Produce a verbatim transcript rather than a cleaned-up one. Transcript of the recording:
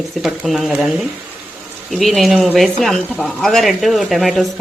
Mixie పట్టుకున్నాం కదండి. ఇవి నేను వేసిన అంత బాగా రెడ్ టమాటోస్.